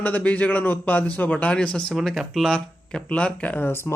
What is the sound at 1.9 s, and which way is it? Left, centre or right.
Speech, centre.